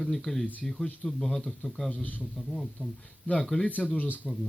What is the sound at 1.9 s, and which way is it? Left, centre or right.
Speech, left.